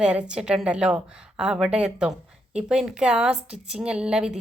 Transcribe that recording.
വരച്ചിട്ടുണ്ടല്ലോ അവിടെ എത്തും. ഇപ്പോൾ എനിക്ക് ആ സ്റ്റിച്ചിങ് എല്ലാം.